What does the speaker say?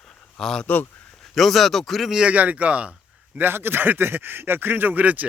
아, 또 영사야, 또 그림 이야기하니까 내 학교 다닐 때 야, 그림 좀 그렸지?